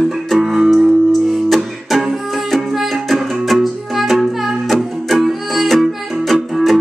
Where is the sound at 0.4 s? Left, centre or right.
Centre.